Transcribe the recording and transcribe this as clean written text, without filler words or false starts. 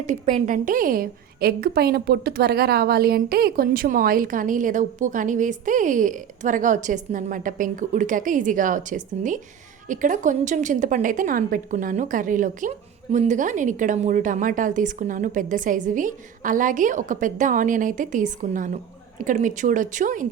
Tip ఏంటంటే egg పైన పొట్టు త్వరగా రావాలి అంటే కొంచెం ఆయిల్ కానీ లేదా ఉప్పు కానీ వేస్తే త్వరగా వచ్చేస్తుంది అనమాట. పెంకు ఉడికాక ఈజీగా వచ్చేస్తుంది. ఇక్కడ కొంచెం చింతపండు అయితే నానబెట్టుకున్నాను కర్రీలోకి. ముందుగా నేను ఇక్కడ 3 టమాటాలు తీసుకున్నాను పెద్ద సైజువి. అలాగే ఒక పెద్ద ఆనియన్ అయితే తీసుకున్నాను. ఇక్కడ మీరు చూడొచ్చు.